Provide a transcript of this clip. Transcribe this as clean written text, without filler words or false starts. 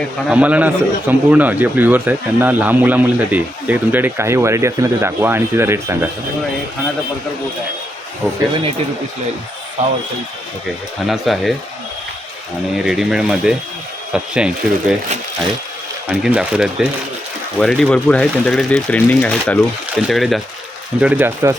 आम्हाला ना संपूर्ण जे आपले व्ह्युअर्स आहेत त्यांना लहान मुलामुलींसाठी ते तुमच्याकडे काही व्हरायटी असेल ना ते दाखवा आणि त्याचा रेट सांगा. हे बघा, हे खाण्याचा परकर बोट आहे. 780 रुपीजला येईल, 6 वर्षाची. ओके, हे खणाचं आहे आणि रेडीमेडमध्ये 780 रुपये आहे. आणखीन दाखवत आहेत ते. व्हरायटी भरपूर आहे त्यांच्याकडे. जे ट्रेंडिंग आहे चालू त्यांच्याकडे जास्त.